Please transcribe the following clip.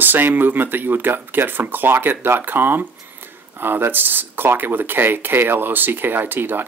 Same movement that you would get from Klockit.com. That's Klockit with a K, Klockit.com.